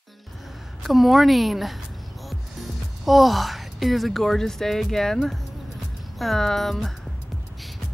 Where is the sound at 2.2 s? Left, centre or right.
Centre.